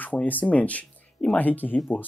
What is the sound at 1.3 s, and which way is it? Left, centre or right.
Speech, left.